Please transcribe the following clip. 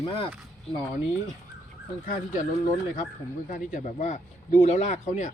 มากหน่อนี้ ค่อนข้างที่จะล้นๆเลยครับ ผมค่อนข้างที่จะแบบว่าดูแล้วรากเขาเนี่ย